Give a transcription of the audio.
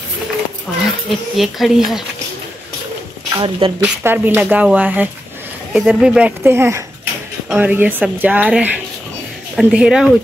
और एक ये खड़ी है और इधर बिस्तर भी लगा हुआ है, इधर भी बैठते हैं। और ये सब जा रहे हैं, अंधेरा हो।